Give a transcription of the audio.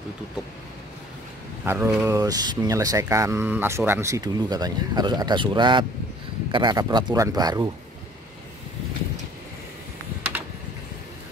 Ditutup. Harus menyelesaikan asuransi dulu katanya. Harus ada surat karena ada peraturan baru.